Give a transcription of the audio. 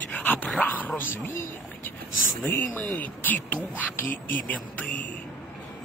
а прах розвіять, з ними тітушки і менти.